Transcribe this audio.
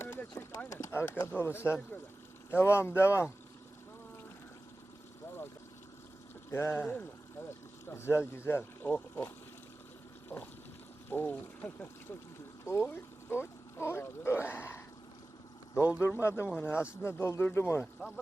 Öyle çek aynen. Arka dolu sen. Çek öyle. Devam devam. Tamam. Var arka. Ya. Değil mi? Evet. Usta. Güzel güzel. Oh oh. Oh. Oh. Oy oy oy. Doldurmadım onu. Aslında doldurdum onu. Tamam.